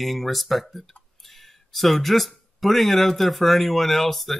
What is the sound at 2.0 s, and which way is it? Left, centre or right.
Speech, centre.